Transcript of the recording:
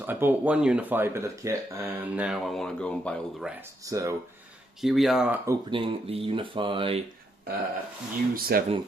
I bought one UniFi bit of kit and now I want to go and buy all the rest. So here we are opening the UniFi U7.